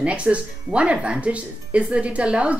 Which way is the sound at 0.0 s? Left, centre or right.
Right.